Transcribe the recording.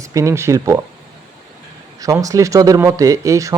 Spinning শিল্প। সংশ্লিষ্টদের মতে, এই।